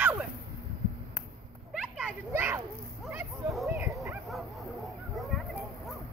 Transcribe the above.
That guy just down. That's so weird. What's happening?